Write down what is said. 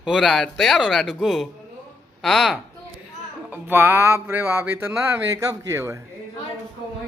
हो रहा है, तैयार हो रहा है डुगू। हाँ बाप रे बाप, इतना मेकअप किए हुए हैं।